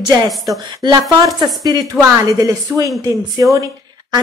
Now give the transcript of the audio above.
Gesto, la forza spirituale delle sue intenzioni.